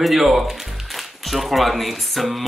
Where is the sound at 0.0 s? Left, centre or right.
Centre.